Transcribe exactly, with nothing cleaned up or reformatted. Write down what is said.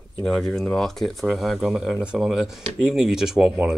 You know, if you're in the market for a hygrometer and a thermometer, even if you just want one of